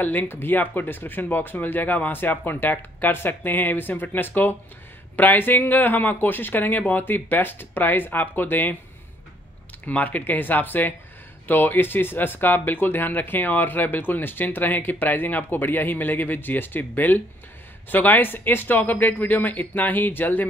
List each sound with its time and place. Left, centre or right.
0.0 s speech: left
9.8 s speech: left